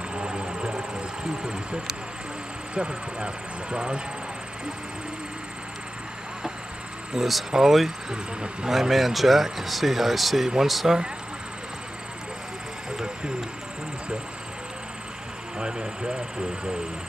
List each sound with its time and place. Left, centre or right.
0.1 s vehicle: right
1.4 s speech: right
7.2 s speech: centre
12.9 s vehicle: right
15.6 s speech: right